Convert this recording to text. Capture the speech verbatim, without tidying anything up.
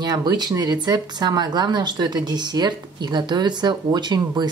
Необычный рецепт. Самое главное, что это десерт и готовится очень быстро.